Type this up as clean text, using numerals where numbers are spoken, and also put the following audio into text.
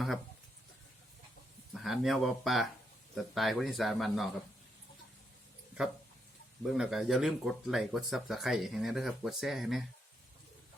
ครับ อาหารแมวบ่ปลาสไตล์คนอีสานบ้านนอกครับ ครับ เบิ่งแล้วก็อย่าลืมกดไลค์กด Subscribe ให้แหน่เด้อครับ กดแชร์ให้แหน่